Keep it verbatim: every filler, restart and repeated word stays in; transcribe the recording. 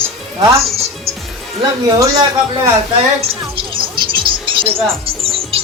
हा, तुला घेऊन या कपडे घालताय ते का?